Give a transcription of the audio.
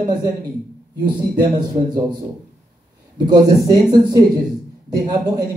As enemy, you see them as friends also. Because the saints and sages, they have no enemy.